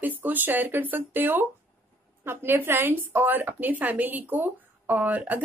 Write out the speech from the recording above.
इसको शेयर कर सकते हो अपने फ्रेंड्स और अपनी फैमिली को। और अगर